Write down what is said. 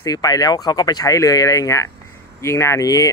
ซื้อไปแล้วเขาก็ไปใช้เลยอะไรอย่างเงี้ย ยิ่งหน้านี้